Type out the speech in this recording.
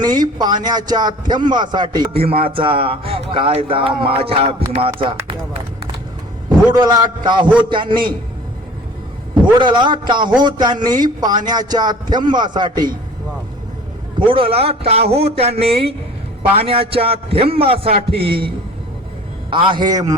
पाण्याच्या थेंबासाठी. भीमाचा कायदा माझ्या भीमाचा. फोडला टाहो त्यांनी, फोडला टाहो त्यांनी पाण्याच्या थेंबासाठी, फोडला टाहो त्यांनी पाण्याच्या थेंबासाठी आहे.